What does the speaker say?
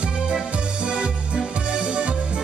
(no speech)